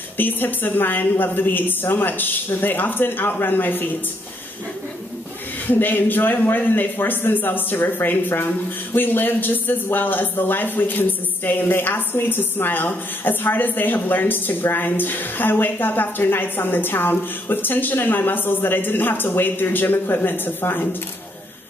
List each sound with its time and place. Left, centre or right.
0.2 s a woman's voice: left
5.7 s a woman's voice: left